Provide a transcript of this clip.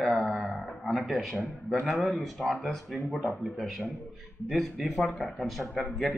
annotation, whenever you start the SpringBoot application, this default constructor get